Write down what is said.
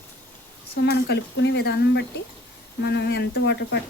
So మనం కలుపుకునే విధానం బట్టి మనం ఎంత వాటర్.